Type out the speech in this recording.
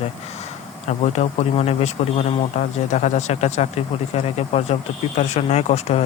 যায়। আর বইটাও বেশ পরিমাণে মোটা, যে দেখা যাচ্ছে একটা চাকরির পরীক্ষার আগে পর্যাপ্ত প্রিপারেশন নেওয়াই কষ্ট হয়ে।